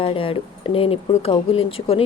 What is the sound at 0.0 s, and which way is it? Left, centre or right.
Speech, left.